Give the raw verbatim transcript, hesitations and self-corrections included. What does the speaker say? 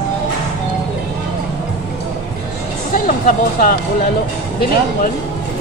Sa ilang sabaw sa bulalo? Dili man.